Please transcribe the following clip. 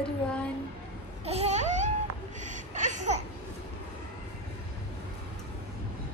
Everyone.